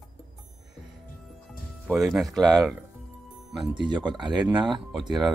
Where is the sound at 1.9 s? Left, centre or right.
Centre.